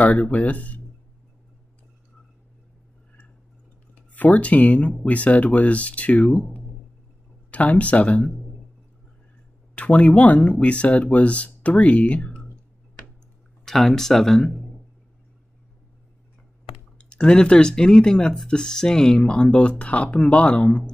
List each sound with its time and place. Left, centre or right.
0.0 s speech: left
3.9 s speech: left
9.8 s speech: left
13.7 s speech: centre
17.0 s speech: centre